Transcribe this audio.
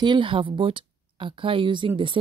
Still have bought a car using the same.